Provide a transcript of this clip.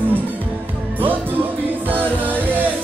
Ko tu mi zaraje.